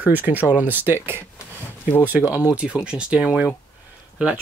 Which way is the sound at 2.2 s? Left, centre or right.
Left.